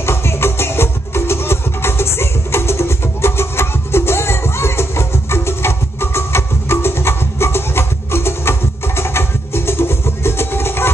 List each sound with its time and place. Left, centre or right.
0.0 s music: left